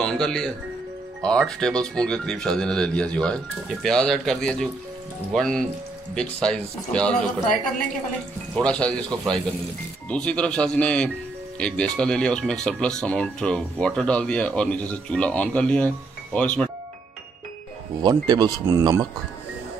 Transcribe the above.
On कर लिया। 8 table spoon के करीब शाजी ने ले लिया जी ऑयल। ये प्याज ऐड कर दिया जो 1 बिग साइज प्याज जो फ्राई कर लेंगे पहले। थोड़ा शाजी इसको फ्राई करने लगी। दूसरी तरफ शाजी ने एक देचका ले लिया, उसमें surplus amount water डाल दिया और नीचे से चूल्हा ऑन कर लिया है और इसमें 1 टेबल स्पून नमक।